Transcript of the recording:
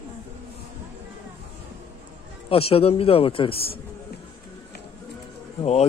Aşağıdan bir daha bakarız. Ya.